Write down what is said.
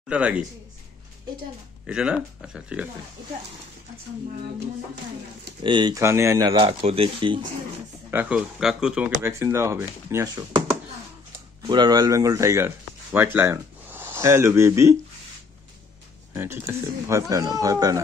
আগে এটা না, এটা না, আচ্ছা ঠিক আছে। এটা আচ্ছা মনে হয় না। এইখানে আইনা রাখো দেখি, রাখো কাকু, তোমাকে ভ্যাকসিন দেওয়া হবে, নিয়ে আসো। পুরা royal Bengal tiger, white lion. Hello baby. হ্যাঁ ঠিক আছে, ভয় পায় না, ভয় পায় না।